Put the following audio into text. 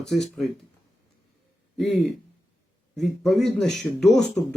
Процес пройти. І відповідно, що доступ.